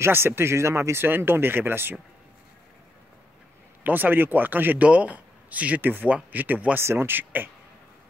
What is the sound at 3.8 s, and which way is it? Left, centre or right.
A man's voice, right.